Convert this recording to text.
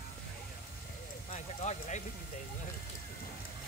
Mai chắc có thì lấy biết nhiêu tiền nữa.